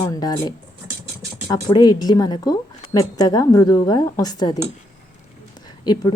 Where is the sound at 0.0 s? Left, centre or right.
Centre.